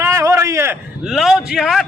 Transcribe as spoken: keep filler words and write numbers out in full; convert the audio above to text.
हो रही है। लव जिहाद।